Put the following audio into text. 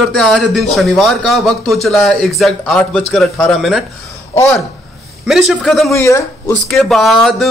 करते हैं। आज दिन शनिवार का वक्त हो चला है एग्जैक्ट 8:18 और मेरी शिफ्ट खत्म हुई है। उसके बाद।